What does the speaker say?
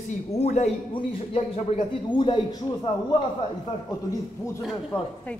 Si ul ai, unë ja kisha përgatit, ul ai kështu, tha, ua, tha, i thash, o të lidh këpucën e thash.